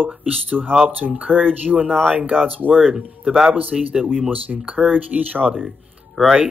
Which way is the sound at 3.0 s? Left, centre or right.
Centre.